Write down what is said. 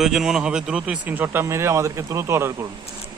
প্রয়োজন মনে হবে দ্রুত স্ক্রিনশটটা মেরে আমাদেরকে দ্রুত অর্ডার করুন।